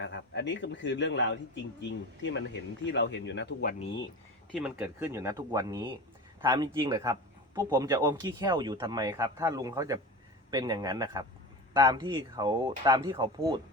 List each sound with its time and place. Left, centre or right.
0.0 s a man's voice: left
4.5 s speech: centre